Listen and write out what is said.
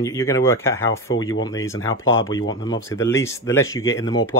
You're going to work out how full you want these and how pliable you want them. Obviously, the less you get in, the more pliable.